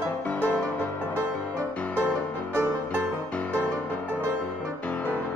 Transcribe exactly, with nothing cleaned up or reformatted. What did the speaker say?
(no speech)